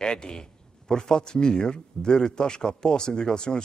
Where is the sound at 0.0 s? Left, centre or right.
Left.